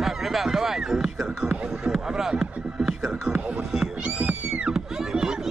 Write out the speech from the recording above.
Так, ребят, давайте. You gotta come over more. Обратно. You gotta come over here. And we